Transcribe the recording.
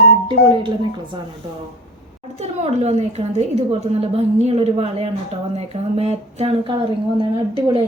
അടിപൊളിയായിട്ടുള്ള നെക്ലസ് ആണ് കേട്ടോ. അടുത്തൊരു മോഡൽ വന്നേക്കണത് ഇതുപോലത്തെ നല്ല ഭംഗിയുള്ളൊരു വളയാണ് കേട്ടോ വന്നേക്കണത്. മാറ്റാണ് കളറിങ് വന്നേക്കണത്. അടിപൊളിയായിട്ടുള്ള.